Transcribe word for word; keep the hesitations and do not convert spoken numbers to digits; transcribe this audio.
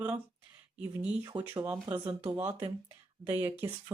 І в ній хочу вам презентувати деякі з